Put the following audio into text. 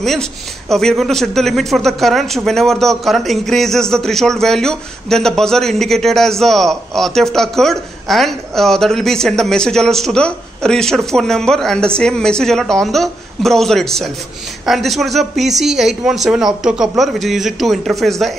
Means we are going to set the limit for the current. Whenever the current increases the threshold value, then the buzzer indicated as the theft occurred, and that will be send the message alerts to the registered phone number and the same message alert on the browser itself. And this one is a PC817 optocoupler, which is used to interface the